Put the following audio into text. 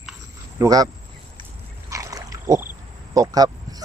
ดูครับ โอ้ ตกครับ